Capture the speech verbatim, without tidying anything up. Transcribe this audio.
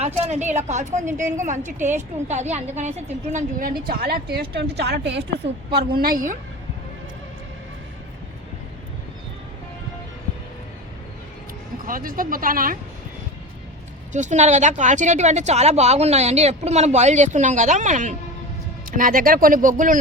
కాల్చానండి. ఇలా కాల్చుకొని తింటే కనుక మంచి టేస్ట్ ఉంటుంది. అందుకనేసి తింటున్నాను చూడండి. చాలా టేస్ట్ అంటే చాలా టేస్ట్ సూపర్గా ఉన్నాయి. తీసుకొని పోతానా? చూస్తున్నారు కదా, కాల్చినట్టు అంటే చాలా బాగున్నాయండి. ఎప్పుడు మనం బాయిల్ చేస్తున్నాం కదా మనం. నా దగ్గర కొన్ని బొగ్గులు.